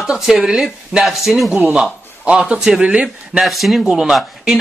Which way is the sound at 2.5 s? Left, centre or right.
Centre.